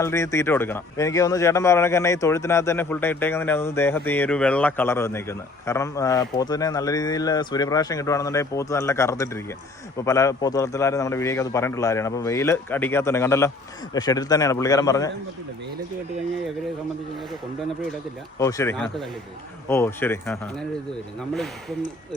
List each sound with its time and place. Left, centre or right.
0.0 s speech: centre
18.3 s speech: centre